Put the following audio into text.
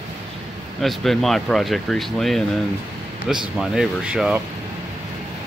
That's been my project recently, and then this is my neighbor's shop.